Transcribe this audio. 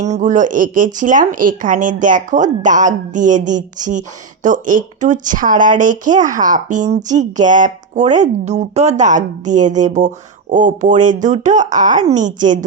লাইনগুলো এঁকেছিলাম, এখানে দেখো দাগ দিয়ে দিচ্ছি। তো একটু ছাড়া রেখে half inch gap করে দুটো দাগ দিয়ে দেব, ওপরে দুটো আর নিচে।